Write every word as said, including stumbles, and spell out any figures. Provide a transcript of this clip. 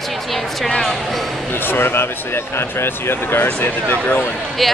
Two teams turn out. You sort of obviously that contrast. You have the guards, they have the big girl, and Yeah.